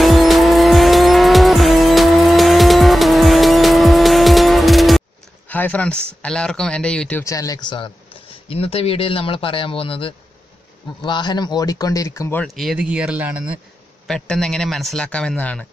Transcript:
Hi friends, എല്ലാവർക്കും എൻ്റെ YouTube ചാനലിലേക്ക് സ്വാഗതം. ഇന്നത്തെ വീഡിയോയിൽ നമ്മൾ പറയാൻ പോകുന്നത് വാഹനം ഓടിക്കൊണ്ടിരിക്കുമ്പോൾ ഏത് ഗിയറിലാണെന്ന് പെട്ടെന്ന് എങ്ങനെ മനസ്സിലാക്കാമെന്നതാണ്.